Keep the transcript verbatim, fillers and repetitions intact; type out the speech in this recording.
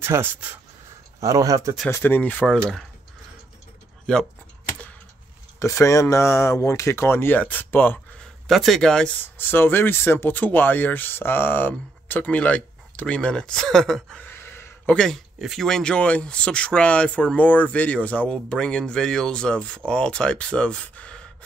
Test. I don't have to test it any further. Yep. The fan uh, won't kick on yet, but that's it, guys. So very simple, two wires. Um, took me like three minutes. Okay, if you enjoy, subscribe for more videos. I will bring in videos of all types of